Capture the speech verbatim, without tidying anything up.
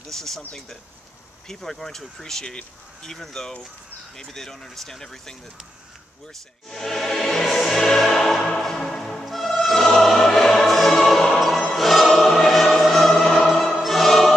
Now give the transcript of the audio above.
This is something that people are going to appreciate, even though maybe they don't understand everything that we're saying.